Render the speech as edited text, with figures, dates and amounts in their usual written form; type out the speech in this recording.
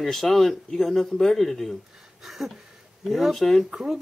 You're silent, you got nothing better to do. You know what I'm saying?